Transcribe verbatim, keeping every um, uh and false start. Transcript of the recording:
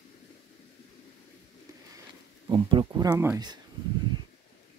Vamos procurar mais.